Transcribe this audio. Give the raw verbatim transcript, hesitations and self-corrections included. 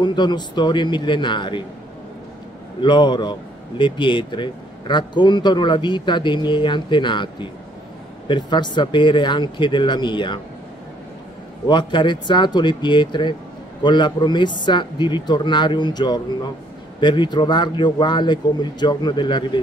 Raccontano storie millenari. Loro, le pietre, raccontano la vita dei miei antenati, per far sapere anche della mia. Ho accarezzato le pietre con la promessa di ritornare un giorno per ritrovarle uguale come il giorno della rivelazione.